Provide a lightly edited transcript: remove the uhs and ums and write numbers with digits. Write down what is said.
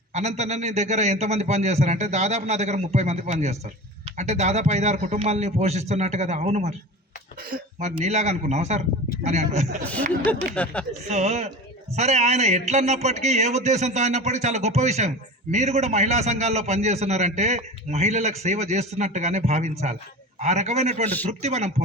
అనంతన్న, నీ దగ్గర ఎంతమంది పనిచేస్తారంటే దాదాపు నా దగ్గర 30 మంది పనిచేస్తారు. అంటే దాదాపు 5-6 కుటుంబాలని పోషిస్తున్నట్టు కదా. అవును, మరి నీలాగా అనుకున్నావు సార్ అని అంటారు. సో సరే, ఆయన ఎట్లన్నప్పటికీ ఏ ఉద్దేశంతో అయినప్పటికీ చాలా గొప్ప విషయం. మీరు కూడా మహిళా సంఘాల్లో పనిచేస్తున్నారంటే మహిళలకు సేవ చేస్తున్నట్టుగానే భావించాలి. ఆ రకమైనటువంటి తృప్తి మనం.